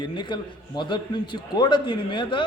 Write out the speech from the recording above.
ఎన్నికలు మొదటి నుంచి కూడా దీని మీద.